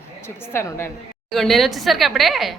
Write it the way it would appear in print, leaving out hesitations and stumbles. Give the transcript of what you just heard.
చూపిస్తాను ఉండండి. ఇదిగోండి, నేను వచ్చేసరికి అప్పుడే.